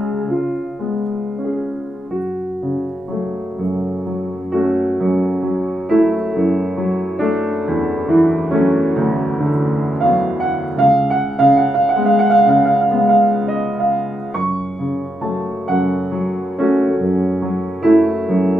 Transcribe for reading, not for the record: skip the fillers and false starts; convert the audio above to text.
(no speech)